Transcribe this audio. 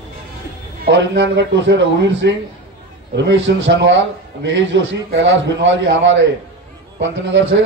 और इंदिरानगर 2 से रघुवीर सिंह, रमेश चंद्र सनवाल, महेश जोशी, कैलाश बिनवाल जी हमारे पंतनगर से।